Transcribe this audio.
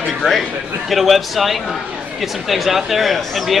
Be great. Get a website and get some things out there and be